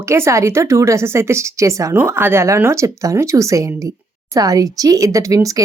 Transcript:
ఒకే సారీతో 2 dresses అయితే stitch చేశాను. అది ఎలానో చెప్తాను, చూసేయండి. సారీ ఇచ్చి ఇద్దరు ట్విన్స్కి.